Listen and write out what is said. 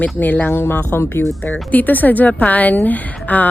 Nilang mga computer. Dito sa Japan,